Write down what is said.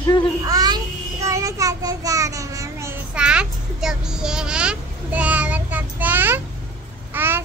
और गोलू चाचा जा रहे हैं मेरे साथ, जो भी ये हैं ड्राइवर करते हैं। और।